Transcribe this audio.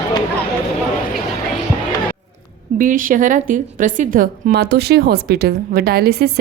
बीड शहरातील प्रसिद्ध मातोश्री हॉस्पिटल व डायलिसिस.